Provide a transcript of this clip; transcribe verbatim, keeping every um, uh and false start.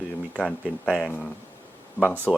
คือมีการเปลี่ยนแปลง บางส่วน